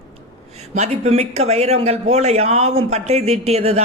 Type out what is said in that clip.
மதிப்புமிக்க வைரங்கள் போல யாவும் பட்டை தீட்டியதுதான்.